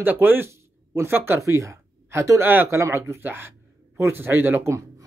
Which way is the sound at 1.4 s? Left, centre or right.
Right.